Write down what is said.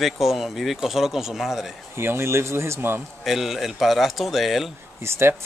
Vive solo con su madre. He only lives with his mom. El padrastro de él His step.